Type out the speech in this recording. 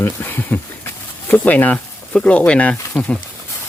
ฝึกไว้นะ ฝึกโละไว้นะ